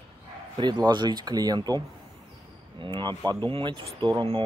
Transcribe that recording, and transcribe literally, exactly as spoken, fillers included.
Предложить клиенту подумать в сторону.